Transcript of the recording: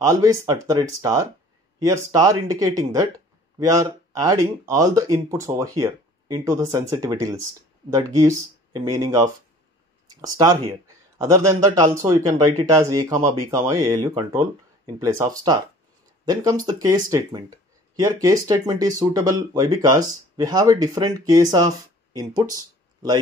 Always at the rate star. Here star indicating that we are adding all the inputs over here into the sensitivity list. That gives a meaning of star here. Other than that, also you can write it as A comma B comma ALU control in place of star. Then comes the case statement. Here case statement is suitable. Why? Because we have a different case of inputs. Like